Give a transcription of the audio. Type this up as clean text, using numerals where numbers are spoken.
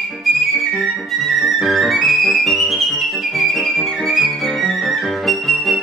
(no speech)